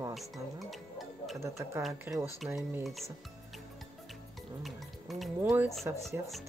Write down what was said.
Классно, да? Когда такая крестная имеется. Умоет со всех сторон.